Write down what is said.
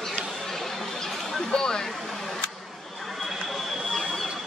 Bon.